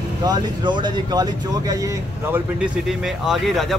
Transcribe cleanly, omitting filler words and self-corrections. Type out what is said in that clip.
College road है जी, college चौक है ये रावलपिंडी सिटी में। आगे राजा।